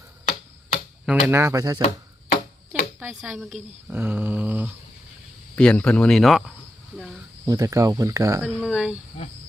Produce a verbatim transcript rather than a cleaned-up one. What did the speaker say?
น้องเรียนหน้าไปใช่จ้ะ จักไปใส่เมื่อกี้นี่ เออเปลี่ยนเพิ่นวันนี้เนาะ เดี๋ยว มือแต่เก่าเพิ่นก็ เพิ่นเมื่อย